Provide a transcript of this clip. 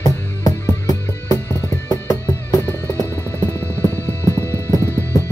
(no speech)